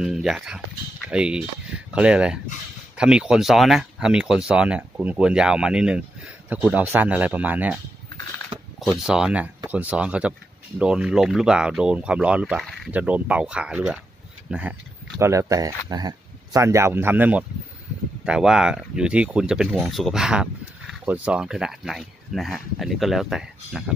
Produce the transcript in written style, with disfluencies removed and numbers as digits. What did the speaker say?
อย่าทำไอเขาเรียกอะไร ถ้ามีคนซ้อนนะถ้ามีคนซ้อนเนี่ยคุณควรยาวมานิดนึงถ้าคุณเอาสั้นอะไรประมาณเนี้ย คนซ้อนเนี่ยคนซ้อนเขาจะโดนลมหรือเปล่าโดนความร้อนหรือเปล่ามันจะโดนเป่าขาหรือเปล่านะฮะก็แล้วแต่นะฮะสั้นยาวผมทำได้หมด แต่ว่าอยู่ที่คุณจะเป็นห่วงสุขภาพคนซ้อนขนาดไหนนะฮะอันนี้ก็แล้วแต่นะครับ